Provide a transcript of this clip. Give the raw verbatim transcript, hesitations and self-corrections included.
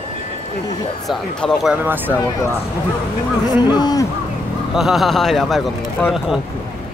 さあ、タバコやめましたよ、僕は。ははは、やばいことになってる。